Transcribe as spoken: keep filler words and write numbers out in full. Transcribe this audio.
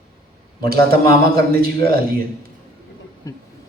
म्हटलं, आता मामा करण्याची वेळ आली आहे.